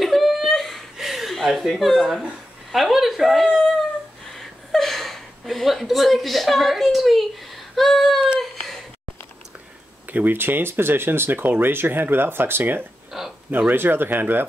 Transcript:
I think we're done. I want to try it. What It's like did it hurt? Shocking me. Okay, we've changed positions. Nicole, raise your hand without flexing it. Oh. No, raise your other hand without